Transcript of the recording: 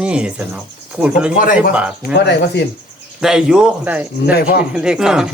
นี่ซั่นเนาะ พูดละ พอได้บ่ 20 บาท พอได้บ่ซิน ได้อยู่ ได้ ได้พร้อม เลขเขา